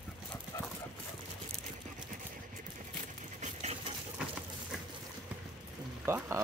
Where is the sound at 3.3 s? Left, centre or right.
Right.